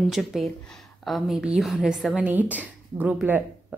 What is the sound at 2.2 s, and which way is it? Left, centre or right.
Speech, right.